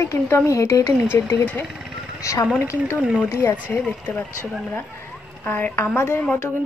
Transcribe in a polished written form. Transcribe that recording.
কিন্তু আমি হেঁটে হেঁটে নিচের দিকে, সামনে কিন্তু নদী আছে দেখতে পাচ্ছ তোমরা। আর আমাদের মতো কিন্তু।